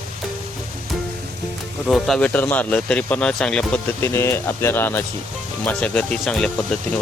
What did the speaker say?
Rotavator मारलं तरी पण चांगल्या पद्धतीने आपल्या रानाची मशागती चांगल्या पद्धतीने.